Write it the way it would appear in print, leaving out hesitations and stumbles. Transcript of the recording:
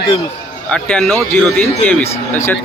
980323. तर.